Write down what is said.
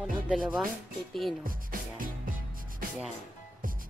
Ng dalawang pipino. Yan. Yan.